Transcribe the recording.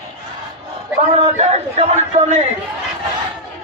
Bangladesh জামায়াতে ইসলামী।